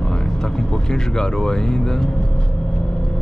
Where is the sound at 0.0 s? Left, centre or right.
Centre.